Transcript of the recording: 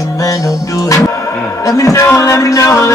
Man, don't do it. Let me know, let me know.